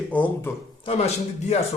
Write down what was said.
Oldu. Hemen şimdi diğer soru.